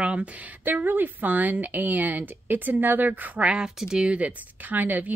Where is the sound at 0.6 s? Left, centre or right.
Right.